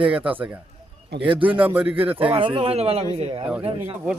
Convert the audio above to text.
গেছে গা। এ দুই নম্বরই করে।